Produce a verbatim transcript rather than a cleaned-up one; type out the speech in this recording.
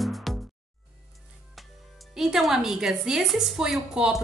Então, amigas, esse foi o copo.